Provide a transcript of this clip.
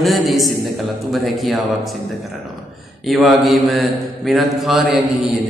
දේ සිද්ධ කළත් ඔබ රැකියාවක් සිද්ධ කරනවා. ඒ වගේම වෙනත් කාර්යයන්හි.